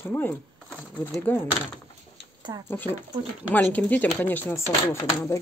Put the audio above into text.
Снимаем, выдвигаем. Да. Так, в общем, маленьким детям, конечно, со взрослыми надо.